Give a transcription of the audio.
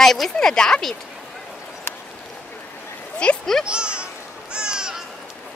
Hey, wo ist denn der David? Siehst du?